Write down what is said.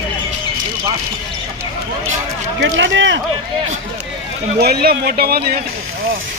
કેટલા ને? બોલ ને મોટામાં.